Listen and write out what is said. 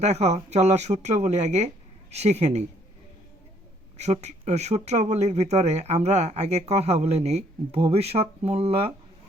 দেখো, চলো সূত্রবলী আগে শিখে নিই। সূত্রাবলীর ভিতরে আমরা আগে কথা বলে নিই ভবিষ্যৎ মূল্য।